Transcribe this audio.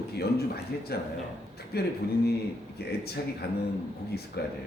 이렇게 연주 많이 했잖아요. 특별히 본인이 이렇게 애착이 가는 곡이 있을 거 아니에요.